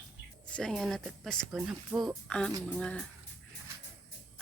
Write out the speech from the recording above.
So, ayan, natagpas ko na po ang mga